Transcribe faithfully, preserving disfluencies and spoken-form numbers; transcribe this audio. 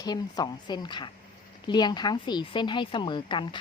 เข้มสองเส้นค่ะ เรียงทั้งสี่เส้นให้เสมอกัน